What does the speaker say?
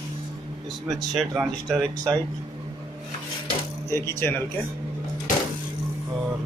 इसमें 6 ट्रांजिस्टर एक साइड एक ही चैनल के, और।